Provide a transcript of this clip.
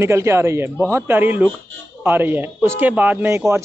निकल के आ रही है, बहुत प्यारी लुक आ रही है। उसके बाद मैं एक और